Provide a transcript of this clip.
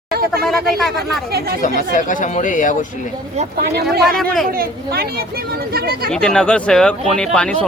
तर महिला काही काय करणार आहे? तुमची समस्या कशामुळे आहे या गोष्टीला? पाण्यामुळे. इथे नगरसेवक कोणी पाणी सोड.